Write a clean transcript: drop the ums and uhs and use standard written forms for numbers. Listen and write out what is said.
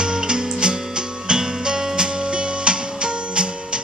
(no speech)